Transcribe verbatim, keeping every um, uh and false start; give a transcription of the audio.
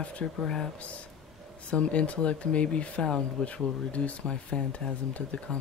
Perhaps, some intellect may be found which will reduce my phantasm to the.